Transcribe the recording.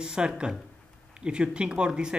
Circle. If you think about this